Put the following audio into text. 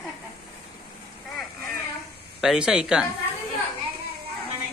Perisnya ikan.